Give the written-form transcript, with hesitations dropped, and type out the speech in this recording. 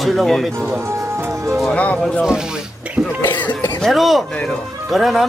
શીલો અમિત કુમાર. મેરુ ઘરે.